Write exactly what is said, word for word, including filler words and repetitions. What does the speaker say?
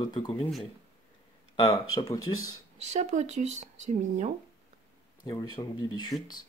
D'autres peu communes, mais... Ah, Chapotus. Chapotus, c'est mignon. Évolution de Bibichute.